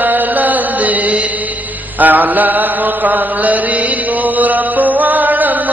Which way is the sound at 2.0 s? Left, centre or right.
Right.